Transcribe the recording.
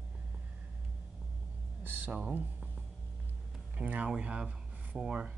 So now we have 4.